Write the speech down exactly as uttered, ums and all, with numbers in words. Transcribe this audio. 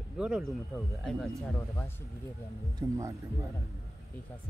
ပြောတော့လူမထွက်ဘူးပဲ။အဲ့မှာဆရာတော်တပါးရှိပြီးတဲ့ဗျာမျိုး ဒီမှာဒီမှာ ဒီက။